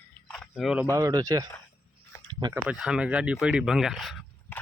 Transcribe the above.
હવે ઓલો બાવડો છે, નકર પછી સામે ગાડી પડી ભંગાર.